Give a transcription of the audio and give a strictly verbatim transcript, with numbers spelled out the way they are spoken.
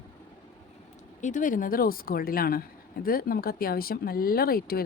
ഇത് വരുന്നത് റോസ് ഗോൾഡിലാണ്. ഇത് നമുക്ക് അത്യാവശ്യം നല്ല റേറ്റ്.